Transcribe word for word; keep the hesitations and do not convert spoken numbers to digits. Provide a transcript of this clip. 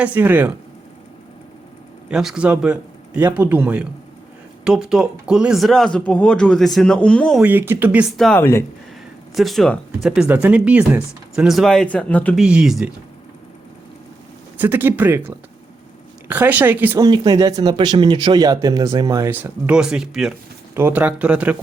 десять гривень. Я б сказав би, я подумаю. Тобто, коли зразу погоджуватися на умови, які тобі ставлять, це все, це пізда, це не бізнес. Це називається на тобі їздять. Це такий приклад. Хай ще якийсь умнік знайдеться, напише мені, що я тим не займаюся до сих пір. Того трактора треба.